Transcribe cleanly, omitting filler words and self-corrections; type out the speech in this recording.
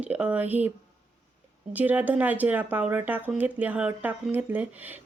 ही जिरा धना जिरा पावडर टाकून घेतली, हळद टाकून घेतले.